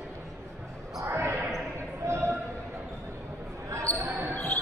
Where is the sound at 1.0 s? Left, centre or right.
Right.